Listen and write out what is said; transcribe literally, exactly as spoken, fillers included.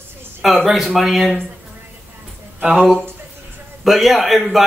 Uh, bring some money in, I hope. But yeah, everybody.